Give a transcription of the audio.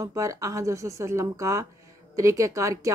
पर हज़रत वसल्लम का तरीक़ेकार क्या।